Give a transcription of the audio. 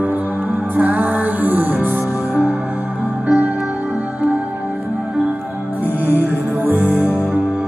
Tired skin peeling away.